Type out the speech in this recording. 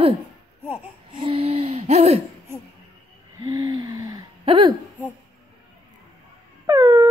Abu. Abu.